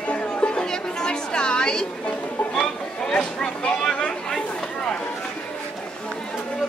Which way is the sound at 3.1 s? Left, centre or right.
Left.